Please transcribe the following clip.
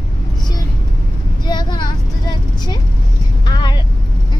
সূর্য এখন অস্ত যাচ্ছে। আর।